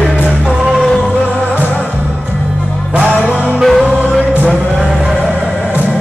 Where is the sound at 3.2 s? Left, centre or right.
Right.